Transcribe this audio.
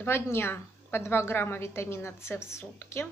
2 дня по 2 грамма витамина С в сутки.